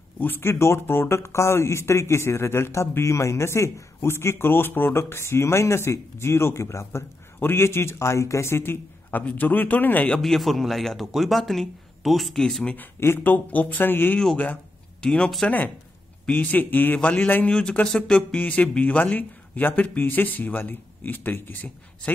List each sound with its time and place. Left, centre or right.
0.2 s speech: left
10.2 s a man's voice: centre
12.7 s speech: left
15.0 s speech: centre
16.3 s speech: left